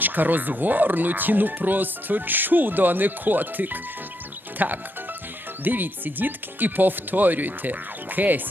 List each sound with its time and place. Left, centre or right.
0.0 s speech: right